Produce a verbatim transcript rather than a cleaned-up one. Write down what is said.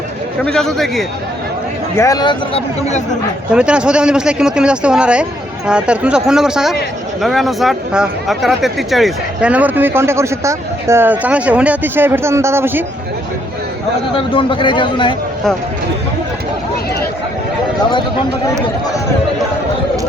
कमी जास्त होते की घ्यायला तर आपण कमी जास्त करू ना. तर मित्रांनो, सौद्यामध्ये बसल्या किंमत कमी जास्त होणार आहे. अं, तर तुमचा फोन नंबर सांगा. नव्याण्णव साठ हा. अकरा तेहतीस चाळीस. या नंबर तुम्ही कॉन्टॅक्ट करू शकता. तर चांगल्या होंड्या अतिशय भेटतात ना दादापाशी? तिथं दोन बकऱ्याचे अजून आहे. हां. दोन बकऱ्याचे.